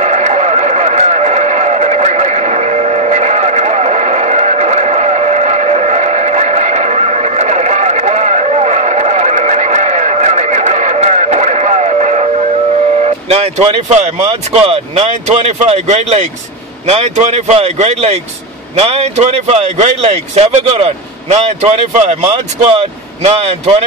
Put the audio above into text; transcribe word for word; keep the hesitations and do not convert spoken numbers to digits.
nine twenty-five, Mod Squad, nine twenty-five, Great Lakes, nine twenty-five, Great Lakes, nine twenty-five, Great Lakes. Have a good one. nine twenty-five, Mod Squad, nine twenty-five.